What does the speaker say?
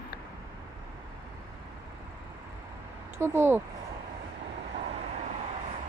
Turbo.